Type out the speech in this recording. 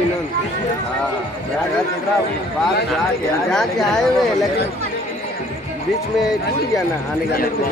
हाँ, मेरा घर कितना बार जाके आए हुए, लेकिन बीच में टूट गया ना आने जाने।